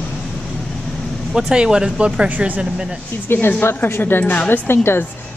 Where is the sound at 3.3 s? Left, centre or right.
Left.